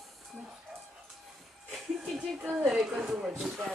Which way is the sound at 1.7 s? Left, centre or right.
Centre.